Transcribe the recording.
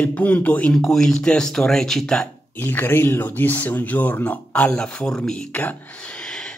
Nel punto in cui il testo recita "Il grillo disse un giorno alla formica",